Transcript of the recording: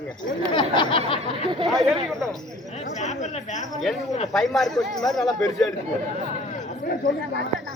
எழுதி கொடுத்தோம். எழுதி கொடுங்க. 5 மார்க் கொஸ்டின் மாதிரி நல்லா பெருசா எழுதி கொடுங்க.